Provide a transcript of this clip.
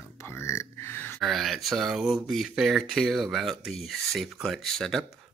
Part. Alright, so we'll be fair too about the SafeClutch setup.